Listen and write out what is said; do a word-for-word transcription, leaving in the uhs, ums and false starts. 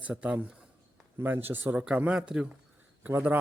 Там менше сорока метрів квадратних.